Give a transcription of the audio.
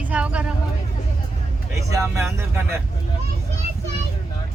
પૈસા વગર રમો. પૈસા અમે અંદર ખાને.